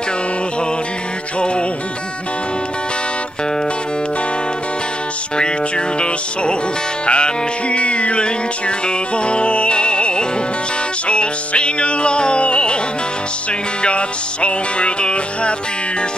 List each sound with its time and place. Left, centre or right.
7.1 s music: left
13.8 s music: left